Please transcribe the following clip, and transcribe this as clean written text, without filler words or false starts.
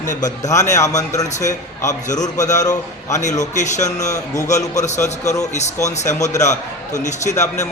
બધાને આમંત્રણ છે, આપ જરૂર પધારો. આની લોકેશન ગૂગલ ઉપર સર્ચ કરો ઇસ્કોન સેમોદ્રા, તો નિશ્ચિત આપને.